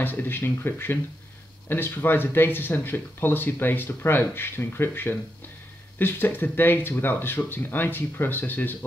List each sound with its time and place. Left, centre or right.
0.0 s speech: left